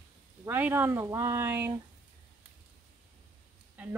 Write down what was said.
Right on the line. And